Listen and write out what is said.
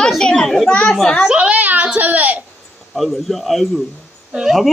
सबे आ सबे। और भैया आए। हम।